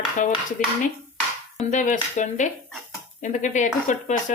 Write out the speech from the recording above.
వాడుకోవచ్చు దీన్ని. ముందే వేసుకోండి, ఎందుకంటే ఎగ్ కొట్టిపోసే.